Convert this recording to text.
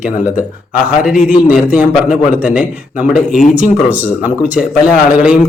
നല്ലത്. ആഹാര രീതിയിൽ നേരത്തെ ഞാൻ പറഞ്ഞ പോലെ തന്നെ നമ്മുടെ ഏജിങ് പ്രോസസ്സ്, നമുക്ക് പല ആളുകളെയും